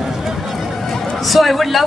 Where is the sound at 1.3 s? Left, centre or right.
Centre.